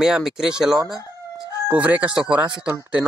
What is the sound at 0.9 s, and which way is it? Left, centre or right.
Speech, left.